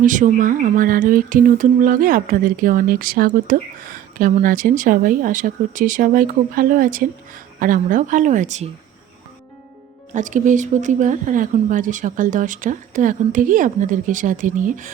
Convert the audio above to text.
আমি সোমা, আমার আরও একটি নতুন ব্লগে আপনাদেরকে অনেক স্বাগত। কেমন আছেন সবাই? আশা করছি সবাই খুব ভালো আছেন আর আমরাও ভালো আছি। আজকে বৃহস্পতিবার আর এখন বাজে সকাল 10টা। তো এখন থেকেই আপনাদেরকে সাথে নিয়ে